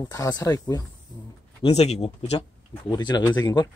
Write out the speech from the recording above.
다 살아있고요. 은색이고, 그죠? 오리지널 은색인 걸.